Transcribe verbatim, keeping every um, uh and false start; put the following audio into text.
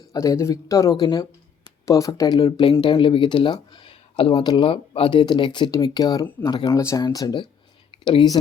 അതായത് Victor റോക്കിന് perfect ആയിട്ടുള്ള ഒരു പ്ലേയിങ് ടൈം ലഭിക്കത്തില്ല. അതുമാത്രമല്ല, അദ്ദേഹത്തിന്റെ എക്സിറ്റ് മിക്കവാറും നടക്കാനുള്ള ചാൻസ് ഉണ്ട്. റീസൺ.